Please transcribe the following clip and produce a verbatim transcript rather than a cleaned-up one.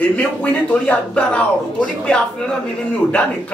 Èmi wí nítorí agbára ọ̀rọ̀, torí pé a fi rán mi ni, mi ò dá nìkan.